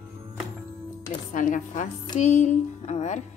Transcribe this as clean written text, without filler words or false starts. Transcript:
Les salga fácil. A ver.